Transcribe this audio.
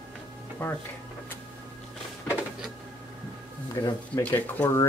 Mark. I'm going to make a 1/4